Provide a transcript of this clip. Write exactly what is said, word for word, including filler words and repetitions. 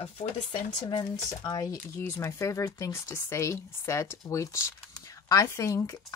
For the sentiment, I use my favorite things to say set, which I think